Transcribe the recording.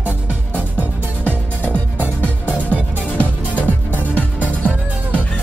(no speech)